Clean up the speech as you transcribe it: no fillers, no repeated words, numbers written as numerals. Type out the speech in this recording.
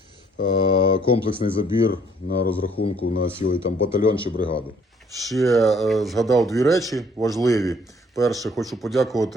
Комплексний забір на розрахунку на цілий там батальйон чи бригаду. Ще згадав дві речі важливі. Перше, хочу подякувати.